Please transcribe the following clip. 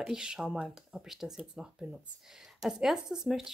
Ich schau mal, ob ich das jetzt noch benutze. Als erstes möchte ich